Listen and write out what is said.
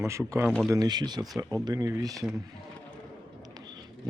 Ми шукаємо 1,6, а це 1,8.